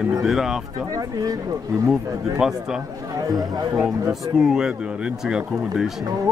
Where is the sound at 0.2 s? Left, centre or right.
Centre.